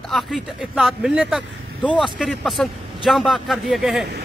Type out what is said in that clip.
आखिरी इत्तलात मिलने तक 2 अस्करियत पसंद जाँ बहक कर दिए गए हैं।